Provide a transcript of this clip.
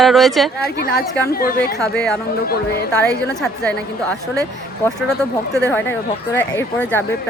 রয়েছে আর কি, নাচ গান করবে, খাবে, আনন্দ করবে, তারা এই জন্য ছাড়তে চায় না। কিন্তু আসলে কষ্টটা তো ভক্তদের হয় না। এবার ভক্তরা এরপরে যাবে।